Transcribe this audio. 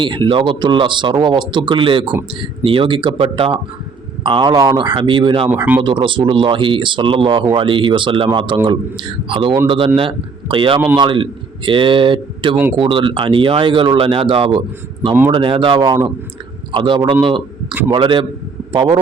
ലോകത്തുള്ള സർവ്വ വസ്തുക്കളിലേക്കും നിയോഗിക്കപ്പെട്ട ആളാണ് ഹബീബിന മുഹമ്മദുർ റസൂലുള്ളാഹി സ്വല്ലല്ലാഹു അലൈഹി വസല്ലമ തങ്ങൾ. അതുകൊണ്ട് തന്നെ ഖിയാമത്ത് നാളിൽ ഏറ്റവും കൂടുതൽ അനുയായികളുള്ള നേതാവ് നമ്മുടെ നേതാവാണ്. അത് അവിടുന്ന് വളരെ പവർ.